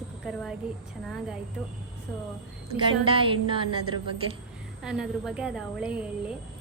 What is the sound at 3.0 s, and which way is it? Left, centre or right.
Music, centre.